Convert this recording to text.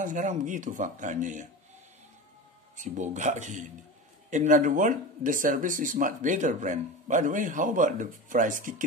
Sekarang begitu faktanya ya. Si Boga gini. In another word, the service is much better, friend. By the way, how about the price ticket?